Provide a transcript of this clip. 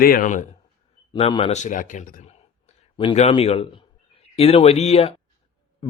വിലയാണ് നാം മനസ്സിലാക്കേണ്ടത്. മുൻഗാമികൾ ഇതിന് വലിയ